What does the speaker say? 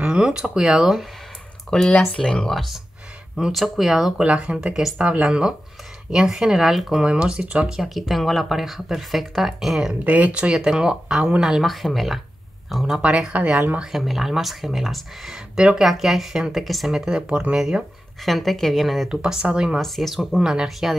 Mucho cuidado con las lenguas, mucho cuidado con la gente que está hablando. Y en general, como hemos dicho aquí, aquí tengo a la pareja perfecta. De hecho, ya tengo a un alma gemela, a una pareja de alma gemela, almas gemelas. Pero que aquí hay gente que se mete de por medio, gente que viene de tu pasado y más si es una energía de